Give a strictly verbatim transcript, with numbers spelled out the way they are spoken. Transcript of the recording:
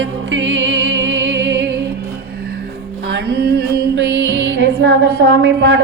அன்பை இயேசுநாதர் சுவாமி பாடு.